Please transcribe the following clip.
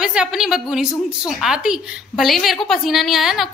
वैसे अपनी बदबू नहीं सूंघ आती, भले ही मेरे को पसीना नहीं आया ना।